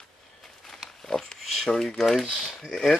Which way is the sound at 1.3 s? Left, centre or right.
Centre.